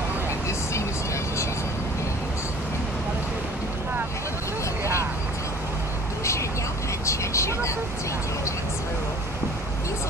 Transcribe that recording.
And this scene establishes 都是鸟瞰全市的最佳场所。您所。